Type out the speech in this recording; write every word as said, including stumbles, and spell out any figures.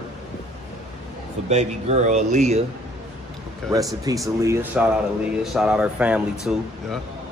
For baby girl, Aaliyah. Okay. Rest in peace, Aaliyah. Shout out Aaliyah. Shout out her family too. Yeah.